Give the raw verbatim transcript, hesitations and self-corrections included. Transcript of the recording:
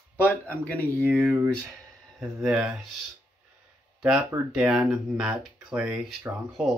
But I'm gonna use this Dapper Dan Matte Clay Stronghold.